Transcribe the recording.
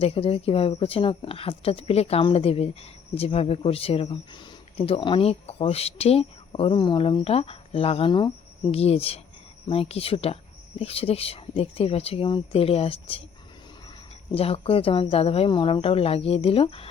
দেখো দেখো কীভাবে করছে না, হাতটা পেলে কামড়ে দেবে যেভাবে করছে এরকম। কিন্তু অনেক কষ্টে ওর মলমটা লাগানো গিয়েছে, মানে কিছুটা। দেখছো দেখছো, দেখতেই পাচ্ছ কেমন তেড়ে আসছে। যা হোক করে তোমার দাদাভাই মলমটাও লাগিয়ে দিল।